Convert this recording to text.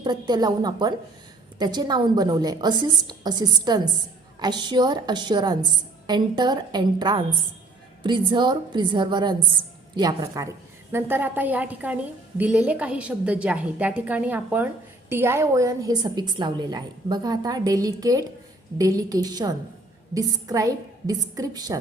प्रत्यय लावून आपण त्याचे नाऊन बनवले. Assist, assistance, assure, assurance, enter, entrance, preserve, perseverance या प्रकारे. नंतर आता या ठिकाणी दिलेले काही शब्द जे आहे, त्या ठिकाणी आपण TION हे सफिक्स लावलेलं आहे. बघा आता, delicate, delication, describe, description.